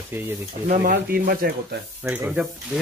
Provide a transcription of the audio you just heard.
ये देखिए इस तरीके से। अपना माल 3 बार चेक होता है, एक बिल्कुल। जब।